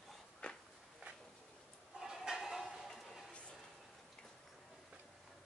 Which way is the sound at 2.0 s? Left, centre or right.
Centre.